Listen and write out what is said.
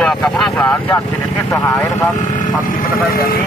กับลูกหลานญาติสนิทมิตรสหายนะครับขับขี่มอเตอร์ไซค์แบบนี้